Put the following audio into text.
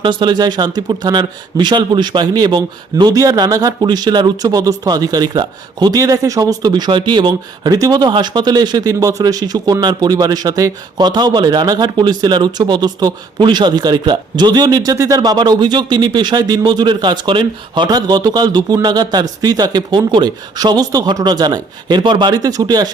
ঘটনাস্থলে যায় শান্তিপুর থানার বিশাল পুলিশ বাহিনী এবং নদিয়ার রানাঘাট পুলিশ জেলার উচ্চপদস্থ আধিকারিকরা। খতিয়ে দেখে সমস্ত বিষয়টি এবং রীতিমতো হাসপাতালে এসে 3 বছরের শিশু কন্যার পরিবারের সাথে কথাও বলে রানাঘাট পুলিশ জেলার উচ্চপদস্থ পুলিশ আধিকারিকরা। যদিও নির্যাতিতার বাবার অভিযোগ, তিনি পেশায় দিনমজুরের কাজ করেন। হঠাৎ গতকাল দুপুর নাগাদ তার স্ত্রী তাকে ফোন করে সমস্ত ঘটনা জানায়। এরপর বাড়িতে ছুটে আসে।